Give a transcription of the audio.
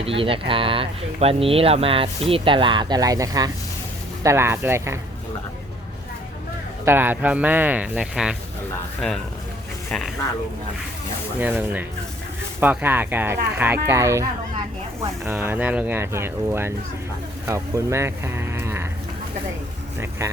ดีนะคะ วันนี้เรามาที่ตลาดอะไรนะคะ ตลาดอะไรคะ ตลาด ตลาดพม่านะคะ ตลาด อ่าค่ะ หน้าโรงงานเนี่ย งานโรงหนังพ่อค้ากับขายไก่ หน้าโรงงานแหอวน อ๋อหน้าโรงงานเฮียอวน ขอบคุณมากค่ะ ก็ได้ นะคะ